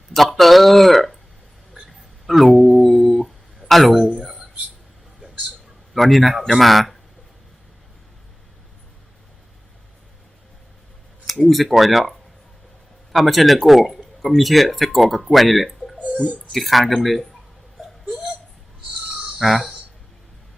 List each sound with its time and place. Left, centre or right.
0.1 s a sound: centre
3.7 s speech: centre
5.9 s speech: centre
11.3 s speech: centre
13.1 s speech: centre
16.0 s a sound: right
16.5 s speech: centre
17.8 s hiccup: centre
19.4 s speech: centre